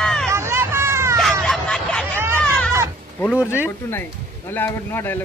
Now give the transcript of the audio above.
ବୋଲୁ ଗୁରୁଜୀ। କଟୁ ନାହିଁ, ନହେଲେ ଆଉ ଗୋଟେ ନୂଆ ଡାଇଲଗ।